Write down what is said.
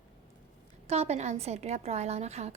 ก็เป็นอันเสร็จเรียบร้อยแล้วนะคะ